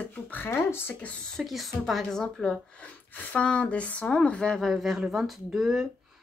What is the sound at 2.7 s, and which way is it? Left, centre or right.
Speech, left.